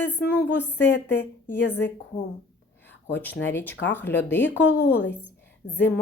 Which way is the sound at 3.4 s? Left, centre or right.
Centre.